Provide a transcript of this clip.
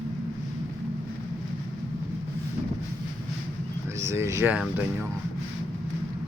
Заїжджаємо до нього.